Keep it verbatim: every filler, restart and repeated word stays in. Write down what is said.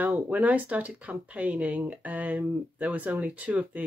Now, when I started campaigning, um, there was only two of the